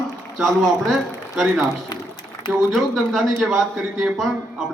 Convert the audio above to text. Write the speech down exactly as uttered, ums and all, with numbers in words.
ચાલુ આપણે કરી નાખશું. કે ઉદ્યોગ ધંધાની જે વાત કરી હતી એ પણ આપણે.